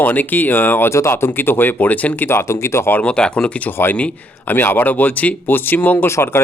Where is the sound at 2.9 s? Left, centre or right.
Centre; by 6.4 s left.